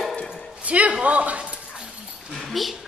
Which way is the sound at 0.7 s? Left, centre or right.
Right.